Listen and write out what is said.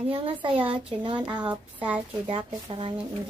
안녕하세요. 저는 9살 초등학교 3학년입니다.